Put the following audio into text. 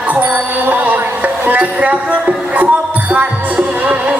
คง นะครับคบคัน